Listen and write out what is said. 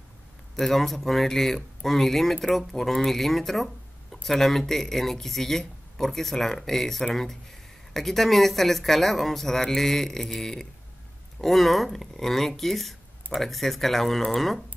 Entonces vamos a ponerle 1 milímetro por 1 milímetro solamente en X y Y, porque solamente. Aquí también está la escala, vamos a darle 1 en X para que sea escala 1, 1.